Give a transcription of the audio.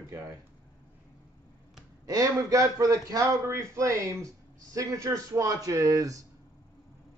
Guy. And we've got for the Calgary Flames, signature swatches,